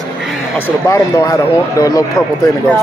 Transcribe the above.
Oh, so the bottom don't have the little purple thing to go.